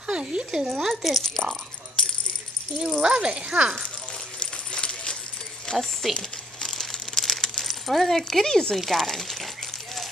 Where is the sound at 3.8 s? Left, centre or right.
Centre.